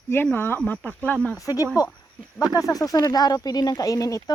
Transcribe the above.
Yan, mapakla. Sige po. Baka sa susunod na araw pwede nang kainin ito.